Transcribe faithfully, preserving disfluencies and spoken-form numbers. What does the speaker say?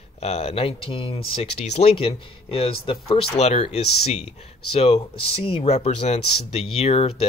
uh, nineteen sixties Lincoln is the first letter is C. So C represents the year that